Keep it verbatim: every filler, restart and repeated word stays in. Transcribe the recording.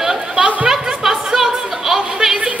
Malpraktis baskısı altında, altında ezip.